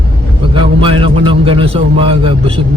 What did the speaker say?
Pagka kumain ako ng gano'n sa umaga, busog.